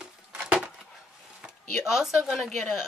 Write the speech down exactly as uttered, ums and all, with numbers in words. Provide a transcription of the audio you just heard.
You're also gonna get a